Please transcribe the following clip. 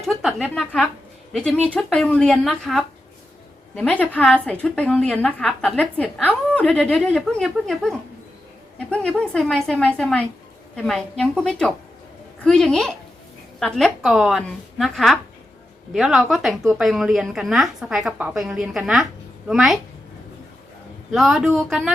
ชุดตัดเล็บนะครับ เดี๋ยวจะมีชุดไปโรงเรียนนะครับ เดี๋ยวแม่จะพาใส่ชุดไปโรงเรียนนะครับ ตัดเล็บเสร็จ เอ้า เดี๋ยวเดี๋ยวเดี๋ยวอย่าเพิ่งอย่าเพิ่งอย่าเพิ่งอย่าเพิ่งอย่าเพิ่งใส่ไม้ใส่ไม้ใส่ไม้ใส่ไม้ยังพูดไม่จบ คืออย่างนี้ ตัดเล็บก่อนนะครับ เดี๋ยวเราก็แต่งตัวไปโรงเรียนกันนะสะพายกระเป๋าไปโรงเรียนกันนะ รู้ไหม รอดูกันนะ